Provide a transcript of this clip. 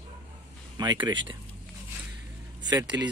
Mai crește.